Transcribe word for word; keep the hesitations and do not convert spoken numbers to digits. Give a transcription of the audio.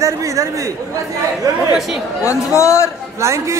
इधर भी, इधर भी। Once more, flying.